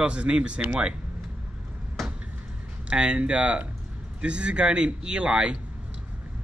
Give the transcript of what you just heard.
Spells his name the same way. And this is a guy named Eli.